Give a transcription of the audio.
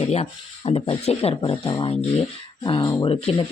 சரியா? அந்த பச்சை கற்பூரத்தை வாங்கி ஒரு கிண்ணத்தில்.